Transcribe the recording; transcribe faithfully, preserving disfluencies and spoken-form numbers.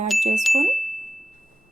Add చేసుకొని.